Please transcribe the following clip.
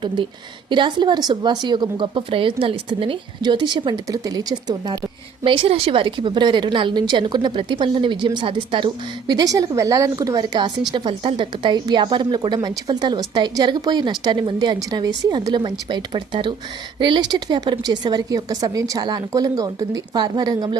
ఉంటుంది. ఈ రాశుల వారి శుభవాసి యోగం గొప్ప ప్రయోజనాలు ఇస్తుందని జ్యోతిష్య పండితులు తెలియజేస్తూ ఉన్నారు. మేషరాశి వారికి ఫిబ్రవరి 24 నుంచి అనుకున్న ప్రతి పనిలోని విజయం సాధిస్తారు. విదేశాలకు వెళ్లాలనుకున్న వారికి ఆశించిన ఫలితాలు దక్కుతాయి. వ్యాపారంలో కూడా మంచి ఫలితాలు వస్తాయి. జరగబోయే నష్టాన్ని ముందే అంచనా వేసి అందులో మంచి బయటపడతారు. రియల్ ఎస్టేట్ వ్యాపారం చేసేవారికి యొక్క సమయం చాలా అనుకూలంగా ఉంటుంది. ఫార్మా రంగంలో.